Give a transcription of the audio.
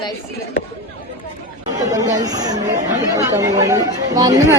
അപ്പം ഗൈസ്, നമ്മൾ ഫുഡ് കഴിക്കാൻ പോവാണ്. വന്ന്.